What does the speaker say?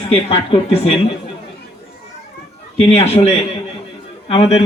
আজকে পাঠ করতেছেন, তিনি আসলে আমাদের।